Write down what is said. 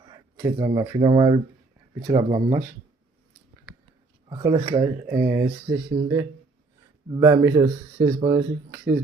Teyzemler filan var. Bütün ablamlar. Arkadaşlar size şimdi ben bir siz bana siz.